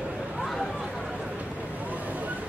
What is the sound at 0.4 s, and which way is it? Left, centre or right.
Chatter, centre.